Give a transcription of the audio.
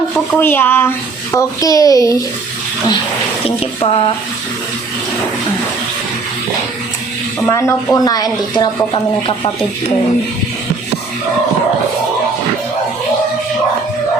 Po, kuya. Okay. Thank you po. Umano po na, andito na po kami ng kapatid ko.